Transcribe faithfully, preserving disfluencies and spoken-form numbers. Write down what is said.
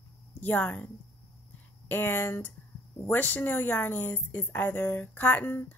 Yarn. And what chenille yarn is, is either cotton,